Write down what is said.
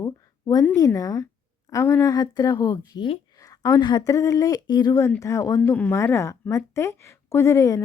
ಒಂದಿನ ಅವನ ಹತ್ತಿರ ಹೋಗಿ ಅವನ ಹತ್ತಿರದಲ್ಲೇ ಇರುವಂತಹ ಒಂದು ಮರ ಮತ್ತು ಕುದುರೆಯನ್ನು.